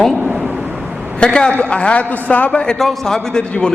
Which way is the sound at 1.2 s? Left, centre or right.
Centre.